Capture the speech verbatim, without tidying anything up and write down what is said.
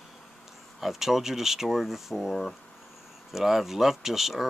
I've told you the story before that I've left this earth.